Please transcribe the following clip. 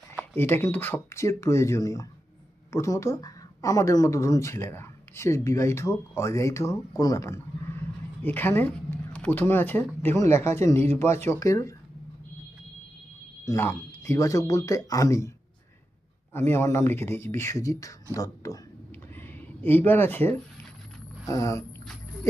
এইটা কিন্তু সবচেয়ে প্রয়োজনীয়। প্রথমত আমাদের মতো ধরুন ছেলেরা, সে বিবাহিত হোক অবিবাহিত হোক কোনো ব্যাপার না। এখানে প্রথমে আছে দেখুন লেখা আছে নির্বাচকের নাম। নির্বাচক বলতে আমি আমার নাম লিখে দিয়েছি বিশ্বজিৎ দত্ত। এইবার আছে।